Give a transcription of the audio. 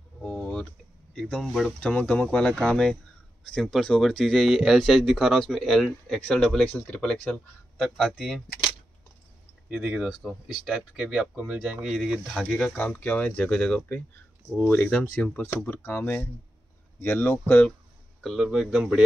और एकदम बड़ा चमक दमक वाला काम है, सिंपल सोबर चीज़ है। ये एल साइज दिखा रहा हूँ, इसमें L XL double XL triple XL तक आती है। ये देखिए दोस्तों, इस टाइप के भी आपको मिल जाएंगे। ये देखिए धागे का काम किया हुआ है जगह जगह पे और एकदम सिंपल सोबर काम है। येलो कलर में एकदम बढ़िया।